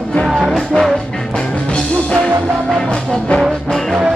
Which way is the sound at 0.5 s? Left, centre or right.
Centre.